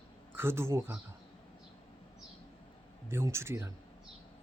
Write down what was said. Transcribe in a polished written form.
그 누군가가 명출이란.